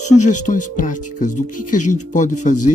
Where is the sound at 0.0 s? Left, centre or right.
Centre.